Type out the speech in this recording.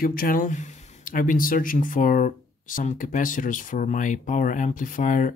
YouTube channel. I've been searching for some capacitors for my power amplifier.